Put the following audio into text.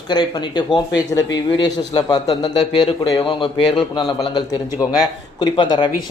Subscribe பண்ணிவிட்டு home பேஜில் போய் வீடியோஸில் பார்த்து அந்தந்த பேருக்குடையவங்க உங்கள் பேர்களுக்குண்டான பலங்கள் தெரிஞ்சுக்கோங்க. குறிப்பாக அந்த ரவி.